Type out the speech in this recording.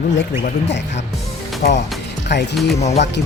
รุ่นเล็กหรือว่ารุ่นใหญ่ครับ ก็ใครที่มองว่ากิ